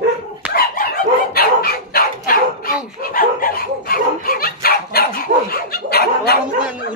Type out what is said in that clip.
Hawakan mo ko yan.